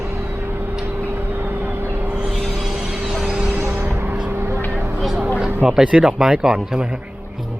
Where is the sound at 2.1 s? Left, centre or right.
Centre.